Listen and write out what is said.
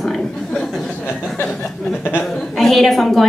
Time. I hate if I'm going